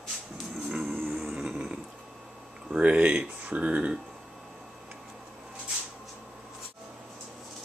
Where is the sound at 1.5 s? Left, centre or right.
Right.